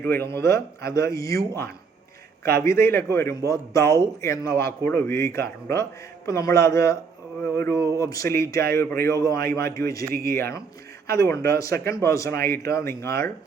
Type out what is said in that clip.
വരുന്നത് അത് യു ആണ്. കവിതയിലൊക്കെ വരുമ്പോൾ ദൗ എന്ന വാക്കൂടെ ഉപയോഗിക്കാറുണ്ട്. ഇപ്പോൾ നമ്മളത് ഒരു ഒബ്സലീറ്റായ ഒരു പ്രയോഗമായി മാറ്റി വച്ചിരിക്കുകയാണ്. അതുകൊണ്ട് സെക്കൻഡ് പേഴ്സണായിട്ട് നിങ്ങൾ